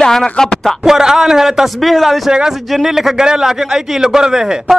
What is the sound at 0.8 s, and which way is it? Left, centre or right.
Speech, centre.